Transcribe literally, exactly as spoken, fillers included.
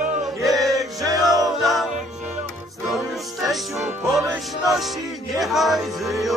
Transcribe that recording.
Niech żyją nam! Zdrowiu, szczęściu, pomyślności, niechaj żyją.